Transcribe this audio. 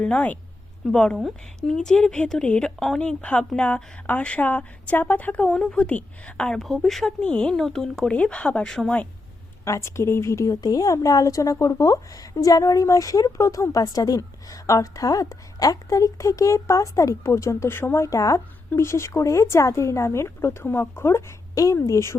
নয়, বরং নিজের ভেতরের অনেক ভাবনা, আশা, চাপা থাকা অনুভূতি আর ভবিষ্যৎ নিয়ে নতুন করে ভাবার সময়। আজকের এই ভিডিওতে আমরা আলোচনা করব জানুয়ারি মাসের প্রথম 5টা দিন, অর্থাৎ 1 তারিখ থেকে 5 তারিখ পর্যন্ত সময়টা, বিশেষ করে যাদের নামের প্রথম অক্ষর এম দিয়ে শুরু।